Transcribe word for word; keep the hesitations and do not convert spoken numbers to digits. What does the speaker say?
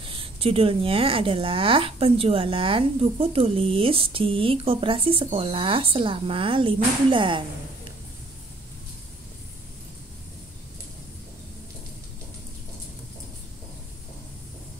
Judulnya adalah Penjualan Buku Tulis di Koperasi Sekolah Selama lima Bulan.